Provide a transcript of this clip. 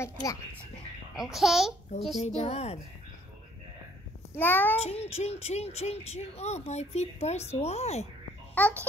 Like that. Okay? Okay, Just do Dad. It. Now. Ching, ching, ching, ching, ching. Oh, my feet burst. Why? Okay.